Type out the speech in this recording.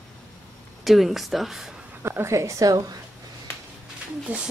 Doing stuff. Okay, so this